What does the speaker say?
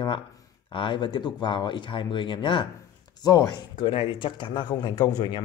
Em ạ. Đấy, và tiếp tục vào x20 anh em nhá. Rồi, cửa này thì chắc chắn là không thành công rồi anh em.